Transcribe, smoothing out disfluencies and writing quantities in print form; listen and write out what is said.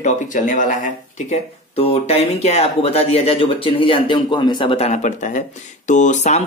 Topic चलने वाला है, ठीक है। तो टाइमिंग क्या है आपको बता दिया जाए, जो बच्चे नहीं जानते उनको हमेशा बताना पड़ता है। तो शाम।